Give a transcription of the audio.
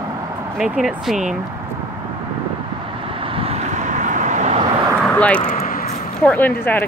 Making it seem like Portland is out of